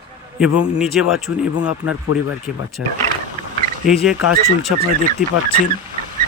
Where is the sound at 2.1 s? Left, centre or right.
Left.